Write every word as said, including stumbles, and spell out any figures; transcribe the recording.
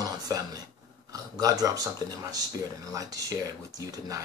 On, family? Uh, God dropped something in my spirit, and I'd like to share it with you tonight.